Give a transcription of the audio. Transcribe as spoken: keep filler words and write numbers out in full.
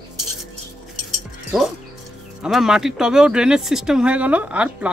তো আমার মাটির টবেও ড্রেনেজ সিস্টেম হয়ে গেল আর।